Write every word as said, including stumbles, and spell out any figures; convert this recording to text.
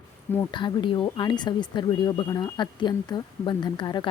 मोठा व्हिडिओ आणि सविस्तर व्हिडिओ बघणं अत्यंत बंधनकारक.